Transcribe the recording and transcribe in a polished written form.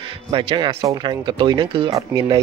បាទអញ្ចឹងអា0ខាងកន្ទុយហ្នឹងគឺអត់មានន័យ។